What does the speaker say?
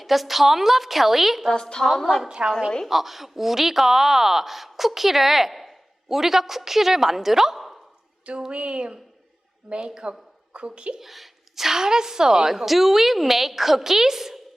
Does Tom love Kelly? Does Tom love Kelly? 우리가 쿠키를 만들어? Do we make a cookie? 잘했어. Do we make cookies?